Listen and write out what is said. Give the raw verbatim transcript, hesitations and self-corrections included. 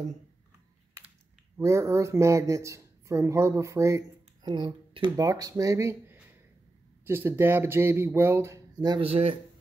Rare earth magnets from Harbor Freight. I don't know, two bucks maybe. Just a dab of J B Weld, and that was it.